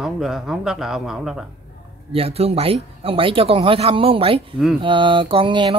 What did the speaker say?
Không được, không đắc đạo mà không đắc đạo. Dạ thưa ông Bảy, ông Bảy cho con hỏi thăm ông Bảy. Ừ. Con nghe.